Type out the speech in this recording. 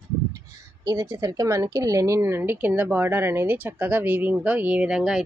ఇది వచ్చేసరికి మనకి లెనిన్ అండి. కింద బార్డర్ అనేది చక్కగా వీవింగ్తో ఈ విధంగా.